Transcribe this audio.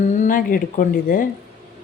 ಚೆನ್ನಾಗಿ ಹಿಡ್ಕೊಂಡಿದೆ.